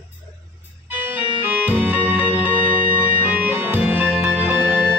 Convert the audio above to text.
(no speech)